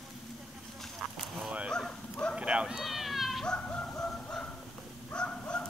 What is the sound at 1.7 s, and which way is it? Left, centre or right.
Bow-wow, centre.